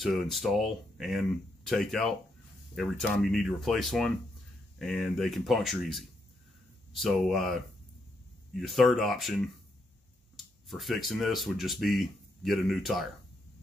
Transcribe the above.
to install and take out every time you need to replace one, and they can puncture easy. So your third option for fixing this would just be get a new tire.